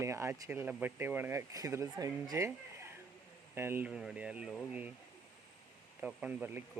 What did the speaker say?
ಆಚೆ ಎಲ್ಲ ಬಟ್ಟೆ ಒಣಗಾಕಿದ್ರು ಸಂಜೆ. ಎಲ್ಲರೂ ನೋಡಿ ಅಲ್ಲಿ ಹೋಗಿ ತಗೊಂಡು ಬರ್ಲಿಕ್ಕೆ.